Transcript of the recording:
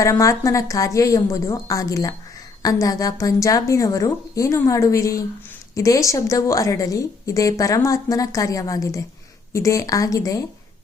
ಪರಮಾತ್ಮನ ಕಾರ್ಯ ಎಂಬುದು ಆಗಿಲ್ಲ. ಅಂದಾಗ ಪಂಜಾಬಿನವರು ಏನು ಮಾಡುವಿರಿ? ಇದೇ ಶಬ್ದವು ಹರಡಲಿ, ಇದೇ ಪರಮಾತ್ಮನ ಕಾರ್ಯವಾಗಿದೆ, ಇದೇ ಆಗಿದೆ.